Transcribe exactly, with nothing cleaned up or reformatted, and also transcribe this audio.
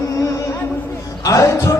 আয়।